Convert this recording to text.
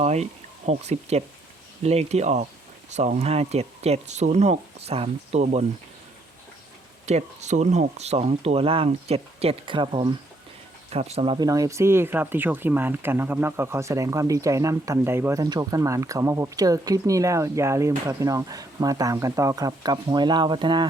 2567 เลขที่ออก 257 706 3 ตัวบน 706 2 ตัวล่าง 77 ครับผม ครับสำหรับพี่น้อง FC ครับที่โชคที่หมานกันนะครับเนาะก็ขอแสดงความดีใจนำท่านใดบ่ท่านโชคท่านหมานเขามาพบเจอคลิปนี้แล้วอย่าลืมครับพี่น้องมาตามกันต่อครับกับหวยลาวพัฒนา